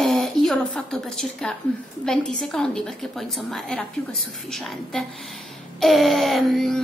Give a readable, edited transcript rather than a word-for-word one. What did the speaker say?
Io l'ho fatto per circa 20 secondi perché poi insomma era più che sufficiente.